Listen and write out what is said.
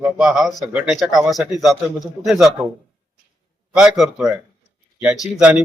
बाबा हा संघटनेच्या कामासाठी जातोय म्हणजे कुठे जातो, काय करतोय, याची जाणीव.